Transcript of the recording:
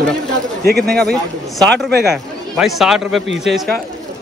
ये कितने का भैया? 60 रुपये का है भाई, 60 रुपये पीस है इसका।